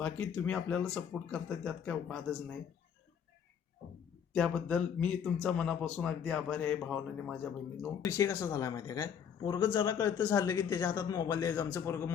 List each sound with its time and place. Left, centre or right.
0.0 s speech: centre
4.4 s speech: centre